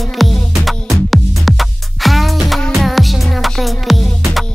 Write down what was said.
Baby. Highly emotional, baby.